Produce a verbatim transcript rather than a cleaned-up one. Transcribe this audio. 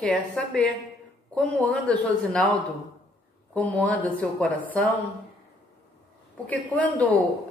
Quer saber como anda Josinaldo, como anda seu coração, porque quando